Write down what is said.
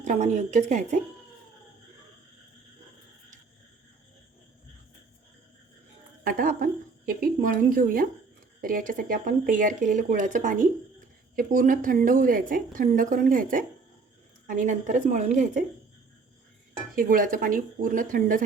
प्रमाण योग्यच घ्यायचं आहे. आता आपण हे पीठ मळून घेऊया. तर याच्यासाठी आपण तयार केलेलं गुळाचं पाणी हे पूर्ण थंड होऊ द्यायचं आहे, थंड करून घ्यायचं आहे आणि नंतरच मळून घ्यायचं आहे. हे गुळाचं पाणी पूर्ण थंड.